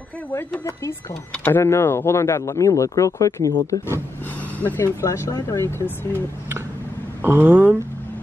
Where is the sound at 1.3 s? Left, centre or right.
Left.